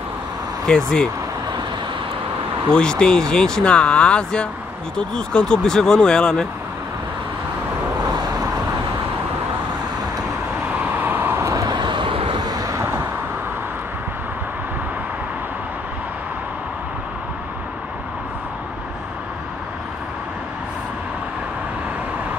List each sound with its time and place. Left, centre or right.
0.7 s speech: centre
2.7 s speech: centre
11.0 s vehicle: right
12.7 s vehicle: right